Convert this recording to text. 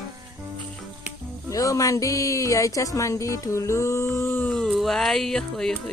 Yo mandi, ya Ijas mandi dulu. Ayo, ayo.